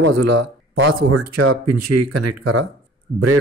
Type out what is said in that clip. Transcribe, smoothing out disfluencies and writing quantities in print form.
बाजूला 5 व्होल्टच्या पिनशी कनेक्ट करा. ब्रेड.